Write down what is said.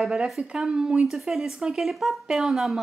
Bárbara fica muito feliz com aquele papel na mão.